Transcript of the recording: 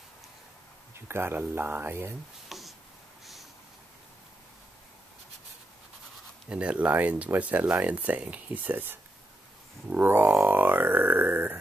You got a lion. And that lion, what's that lion saying? He says, roar.